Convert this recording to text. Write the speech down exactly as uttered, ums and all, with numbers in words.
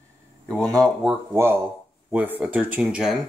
It will not work well with a thirteen gen.